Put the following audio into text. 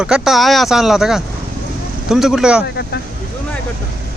कट्टा आहे असा आणला होता का? तुमचं कुठलं गाव?